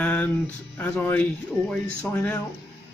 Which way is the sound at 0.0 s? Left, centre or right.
Centre.